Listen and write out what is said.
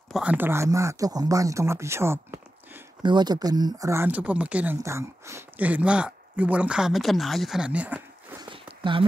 เพราะอันตรายมากเจ้าของบ้านจะต้องรับผิดชอบ ไม่ว่าจะเป็นร้านซุปเปอร์มาร์เก็ตต่างๆ จะเห็นว่าอยู่บนหลังคามันจะหนาอยู่ขนาดเนี้ย หนา